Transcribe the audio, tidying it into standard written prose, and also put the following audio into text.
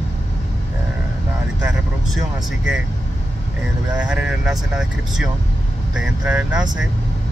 La lista de reproducción, así que le voy a dejar el enlace en la descripción. Usted entra al enlace.